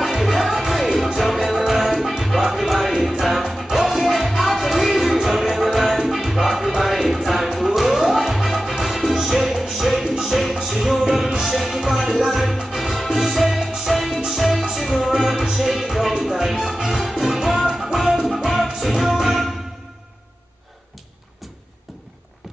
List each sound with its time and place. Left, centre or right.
0.0 s music: centre
17.6 s music: centre